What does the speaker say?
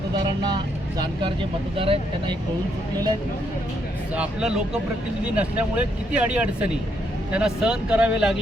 मतदारांना, जाणकार जे मतदार आहेत त्यांना हे कळून चुकलेलं आहे. आपलं लोकप्रतिनिधी नसल्यामुळे किती अडीअडचणी त्यांना सहन करावे लागले.